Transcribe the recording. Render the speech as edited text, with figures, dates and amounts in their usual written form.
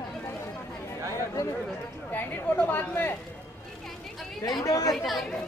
Candid photo बाद में।